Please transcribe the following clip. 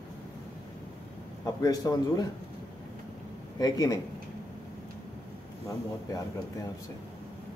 आपको रिश्ता मंजूर है कि नहीं? मैम बहुत प्यार करते हैं आपसे।